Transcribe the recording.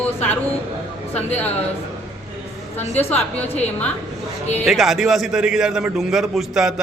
સારું સંદેશો આપ્યો છે એમાં કે એક આદિવાસી તરીકે જ્યારે તમે ડુંગર પૂજતા હતા.